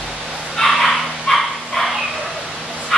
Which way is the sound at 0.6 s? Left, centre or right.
Centre.